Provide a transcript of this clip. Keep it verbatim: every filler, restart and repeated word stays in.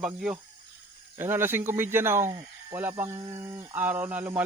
Bagyo. Ayun, alas singko trenta na oh. Wala pang araw na lumalabas.